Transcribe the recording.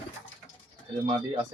এই যে মাদি আছে।